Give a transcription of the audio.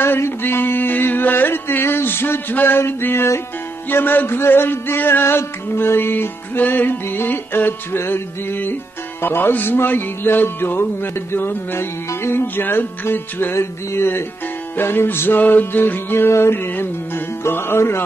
Verdi, verdi, süt verdi, yemek verdi, ekmek verdi, et verdi. Kazma ile dövme dövme ince kıt verdi. Benim sadık yarim kara.